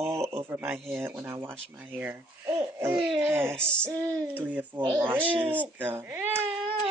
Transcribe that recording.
All over my head when I wash my hair. The past 3 or 4 washes, the